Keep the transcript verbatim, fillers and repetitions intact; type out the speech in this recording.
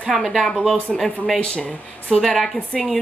Comment down below some information so that I can send you.